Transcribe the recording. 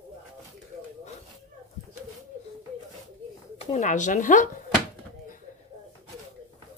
ونعجنها.